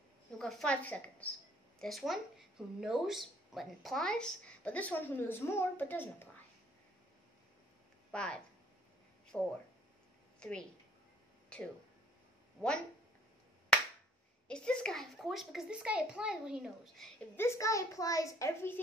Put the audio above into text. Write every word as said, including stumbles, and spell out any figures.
You've got five seconds. This one who knows but applies, but this one who knows more but doesn't apply. Five, four, three, two, one. It's this guy, of course, because this guy applies what he knows. If this guy applies everything